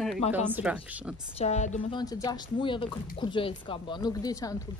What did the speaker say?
Ma kam prish. Reconstructions. Që do më thonë që 6 muaj edhe kur gjë s'kam bo. Nuk di që janë të.